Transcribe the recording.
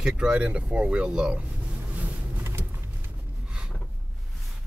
Kicked right into four-wheel low.